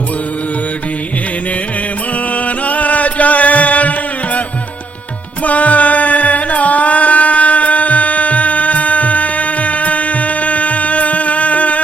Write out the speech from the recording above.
आवडीने मना जय मना.